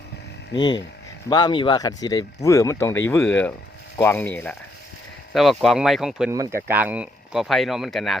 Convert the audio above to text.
นี่บ้ามีว่าคันสิได้เวื้อมันต้องได้เวื้อกวางนี่ล่ะ แต่ว่ากวางไม้ของเพิ่นมันก็กลางกอไผ่เนาะมันก็น่า